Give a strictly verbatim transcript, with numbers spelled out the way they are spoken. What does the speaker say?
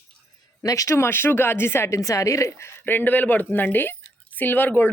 Next mashru Ghazi satin sari రెండు వేలు పడుతుందండి. Silver gold.